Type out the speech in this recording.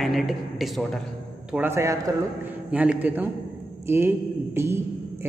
Kinetic disorder. थोड़ा सा याद कर लो, यहाँ लिख देता हूँ ADHD।